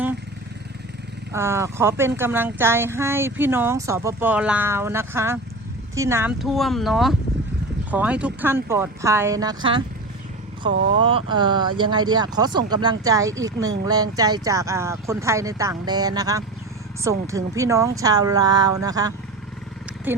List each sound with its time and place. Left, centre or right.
1.3 s speech: centre